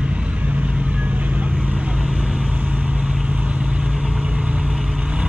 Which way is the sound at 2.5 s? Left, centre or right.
Right.